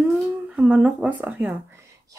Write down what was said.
Haben wir noch was? Ach ja. Ich